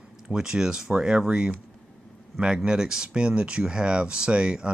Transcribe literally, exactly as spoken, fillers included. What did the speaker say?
which is for every magnetic spin that you have, say,